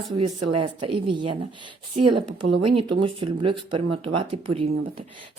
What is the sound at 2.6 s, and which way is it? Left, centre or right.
Speech, right.